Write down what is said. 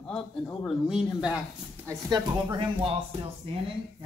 Up and over and lean him back. I step over him while still standing.